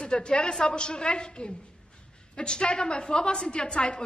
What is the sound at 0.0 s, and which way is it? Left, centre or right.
A woman's voice, left.